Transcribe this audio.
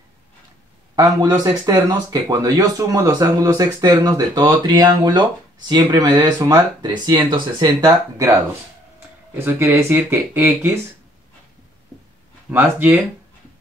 Ángulos externos, que cuando yo sumo los ángulos externos de todo triángulo, siempre me debe sumar 360 grados. Eso quiere decir que X más Y.